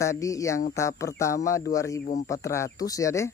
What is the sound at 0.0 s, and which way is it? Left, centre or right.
Speech, centre.